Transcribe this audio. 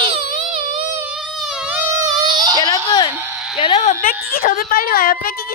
여러분, 뺏기기 전에 빨리 와요. 뺏기기.